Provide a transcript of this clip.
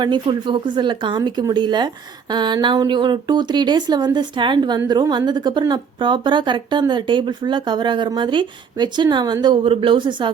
பண்ணி ஃபுல் ஃபோக்கஸில் காமிக்க முடியல. நான் ஒரு 2-3 டேஸில் வந்து ஸ்டாண்ட் வந்துடும். வந்ததுக்கப்புறம் நான் ப்ராப்பராக கரெக்டாக அந்த டேபிள் ஃபுல்லாக கவர் ஆகிற மாதிரி வச்சு நான் வந்து ஒவ்வொரு ப்ளவுசஸாக.